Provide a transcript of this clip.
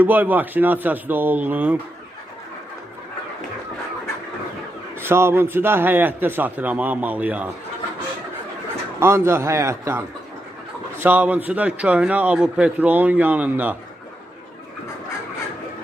Boy vaksinasiyası da olunub. Sabunçuda həyətdə satıram ha malı ya. Ancaq həyətdən. Sabunçuda köhnə Abu Petrolun yanında.